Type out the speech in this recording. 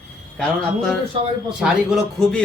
কারণ আপনার শাড়িগুলো খুবই।